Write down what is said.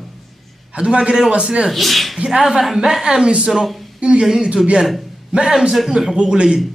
Hadduu kaa garayna waa sideeda. Laakiin Aadan Faarax ma aaminsano inuu yahay nin Etoobiyaana, ma aaminsano inuu xuquuq leeyahay.